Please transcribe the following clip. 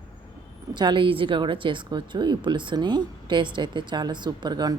చాలా ఈజీగా కూడా చేసుకోవచ్చు ఈ పులుసుని. టేస్ట్ అయితే చాలా సూపర్గా ఉంటుంది.